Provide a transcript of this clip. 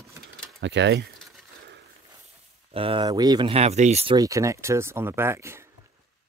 Okay. We even have these three connectors on the back.